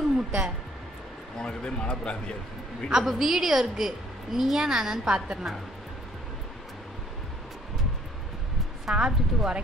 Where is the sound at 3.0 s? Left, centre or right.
Centre.